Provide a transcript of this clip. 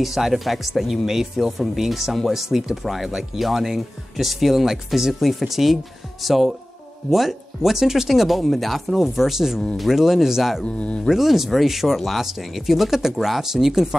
Side effects that you may feel from being somewhat sleep deprived, like yawning, just feeling like physically fatigued. So what's interesting about modafinil versus Ritalin is that Ritalin is very short lasting. If you look at the graphs, and you can find